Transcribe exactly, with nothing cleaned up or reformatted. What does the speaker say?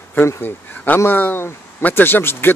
فهمتني؟ اما ما تنجمش.